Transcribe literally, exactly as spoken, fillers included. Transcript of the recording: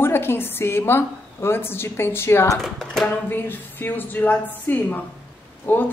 Aqui em cima, antes de pentear, pra não vir fios de lá de cima. Outra.